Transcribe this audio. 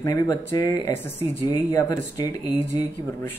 जितने भी बच्चे SSC JE या फिर स्टेट AEJE की प्रिपरेशन।